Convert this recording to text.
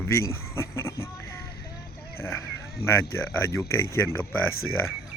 วิ่ง น่าจะอายุใกล้เคียงกับป๋าเสือ